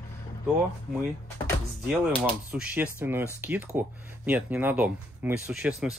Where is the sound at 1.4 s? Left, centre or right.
Centre.